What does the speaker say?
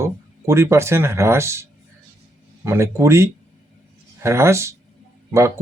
20% হ্রাস, মানে 20 হ্রাস বা।